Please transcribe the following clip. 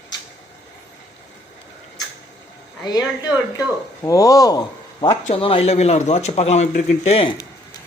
O, watch வந்தோன்னு I love யூலாம் வருது. வாட்சை பார்க்கலாம் எப்படி இருக்குன்ட்டு.